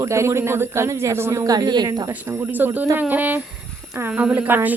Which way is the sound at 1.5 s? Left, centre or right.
Right.